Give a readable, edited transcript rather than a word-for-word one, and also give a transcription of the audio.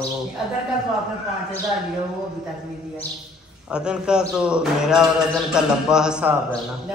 अदन का तो आपने 5000 लिया, वो अभी तक नहीं दिया। अदन का तो मेरा और अदन का लंबा हिसाब है ना।